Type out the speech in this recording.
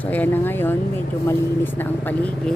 So ayan na ngayon, medyo malinis na ang paligid.